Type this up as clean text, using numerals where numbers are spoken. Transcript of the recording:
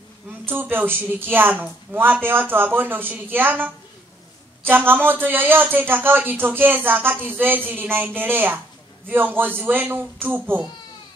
Mtupe ushirikiano, muwape watu wa bonde ushirikiano. Changamoto yoyote itakayojitokeza wakati zoezi linaendelea, viongozi wenu tupo.